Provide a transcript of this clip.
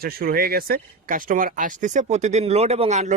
শুরু হয়ে গেছে, কাস্টমার আসতেছে, প্রতিদিন লোড এবং আনলোড।